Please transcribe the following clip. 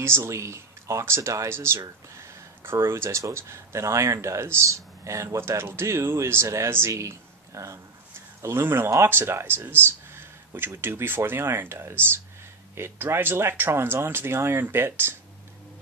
Easily oxidizes or corrodes, I suppose, than iron does. And what that'll do is that as the aluminum oxidizes, which it would do before the iron does, it drives electrons onto the iron bit.